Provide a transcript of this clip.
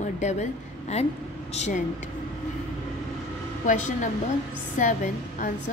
Devil and Gent. Question number 7, answer.